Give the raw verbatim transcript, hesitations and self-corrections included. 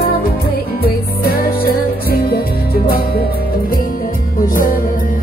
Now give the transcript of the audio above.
不退灰色深情的，绝望的，无力的，火热的。